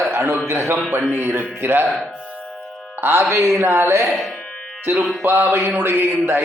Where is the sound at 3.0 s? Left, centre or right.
Right.